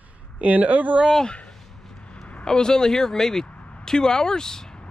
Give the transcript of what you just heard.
And overall, I was only here for maybe 2 hours.